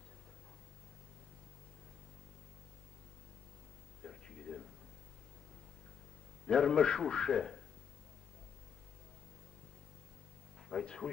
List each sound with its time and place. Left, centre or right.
4.0 s a sound: centre
6.4 s a man's voice: centre
10.7 s dog: centre